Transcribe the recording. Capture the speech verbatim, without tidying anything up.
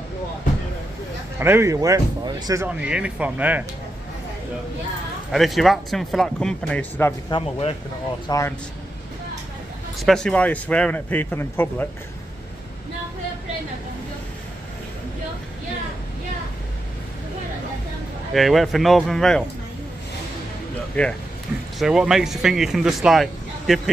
I know who you work for, it says it on your uniform there. Yeah. And if you're acting for that company, you should have your camera working at all times. Especially while you're swearing at people in public. Yeah, you work for Northern Rail? Yeah. Yeah. So what makes you think you can just like give people